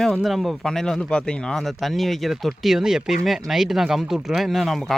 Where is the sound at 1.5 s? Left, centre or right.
Centre.